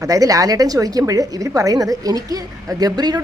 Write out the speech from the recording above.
അതായത് ലാലേട്ടൻ ചോദിക്കുമ്പോൾ ഇവർ പറയുന്നത് എനിക്ക് ഗബ്രിയിലോട്.